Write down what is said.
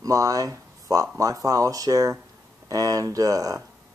My file share and